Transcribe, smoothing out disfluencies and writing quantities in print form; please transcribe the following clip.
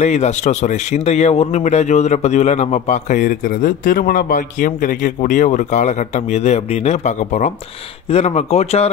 இது அஸ்ட்ரோ சுரேஷ். இன்றைய ஒரு நிமிட ஜோதிட பதிவில் நம்ம பார்க்க இருக்கிறது திருமண பாக்கியம் கிடைக்கக்கூடிய ஒரு காலகட்டம் எது அப்படின்னு பார்க்க போகிறோம். இதை நம்ம கோச்சார்.